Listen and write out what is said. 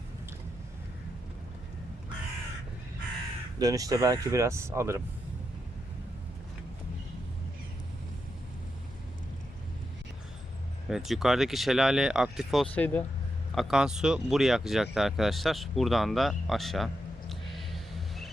Dönüşte belki biraz alırım. Evet, yukarıdaki şelale aktif olsaydı akan su buraya akacaktı arkadaşlar. Buradan da aşağı.